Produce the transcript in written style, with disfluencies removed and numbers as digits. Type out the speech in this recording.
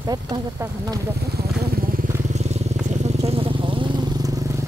Bé ta cái ta khả năng được cái họ đó mà sẽ có chơi mà họ.